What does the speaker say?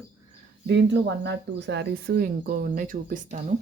దీంట్లో 1 or 2 saris ఇంకో ఉన్నాయి, చూపిస్తాను.